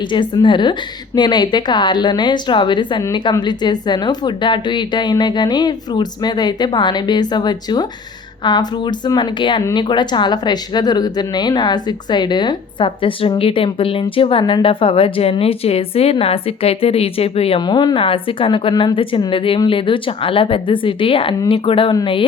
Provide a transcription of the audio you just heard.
చేస్తున్నారు. నేనైతే కార్లోనే స్ట్రాబెర్రీస్ అన్నీ కంప్లీట్ చేస్తాను. ఫుడ్ అటు ఇటు అయినా కానీ ఫ్రూట్స్ మీద అయితే బాగానే బేస్ అవ్వచ్చు. ఆ ఫ్రూట్స్ మనకి అన్నీ కూడా చాలా ఫ్రెష్గా దొరుకుతున్నాయి నాసిక్ సైడ్. సప్తశృంగి టెంపుల్ నుంచి 1.5 అవర్ జర్నీ చేసి నాసిక్ అయితే రీచ్ అయిపోయాము. నాసిక్ అనుకున్నంత చిన్నదేం లేదు, చాలా పెద్ద సిటీ, అన్నీ కూడా ఉన్నాయి.